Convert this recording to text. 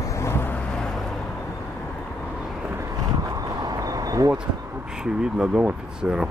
Вот, общий вид на дом офицеров.